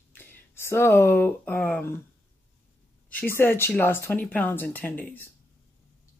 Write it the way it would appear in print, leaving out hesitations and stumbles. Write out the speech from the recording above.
So, she said she lost 20 pounds in 10 days.